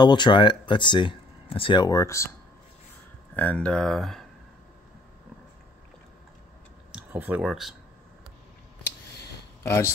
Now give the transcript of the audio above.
We'll try it. Let's see. Let's see how it works. And hopefully it works. Just